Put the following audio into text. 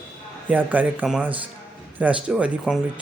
या कार्यक्रमास राष्ट्रवादी काँग्रेसचे.